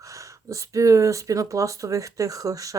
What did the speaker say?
З пінопластових тих.